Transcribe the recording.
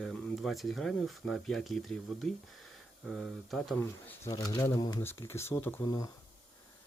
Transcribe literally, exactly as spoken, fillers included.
двадцять грамів на п'ять літрів води. Е, Та там зараз глянемо, на скільки соток воно.